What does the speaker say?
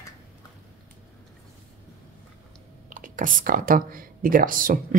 Che cascata di grasso.